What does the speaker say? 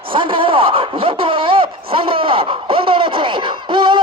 சென்று லெப்ட் சென்று கொண்டு.